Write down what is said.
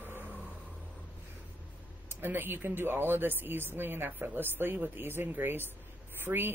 And that you can do all of this easily and effortlessly with ease and grace, free